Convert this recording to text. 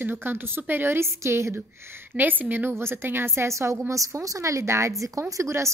No canto superior esquerdo. Nesse menu, você tem acesso a algumas funcionalidades e configurações.